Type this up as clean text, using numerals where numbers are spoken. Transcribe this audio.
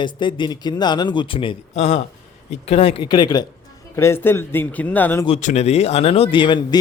వేస్తే దీని కింద అనను కూర్చునేది. ఆహా, ఇక్కడ ఇక్కడ ఇక్కడ ఇక్కడ వేస్తే దీని కింద అనను కూర్చునేది. అనను దీవెన్.